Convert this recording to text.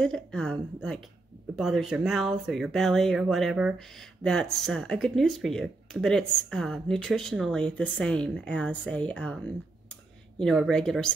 Like it bothers your mouth or your belly or whatever, that's a good news for you. But it's nutritionally the same as a regular.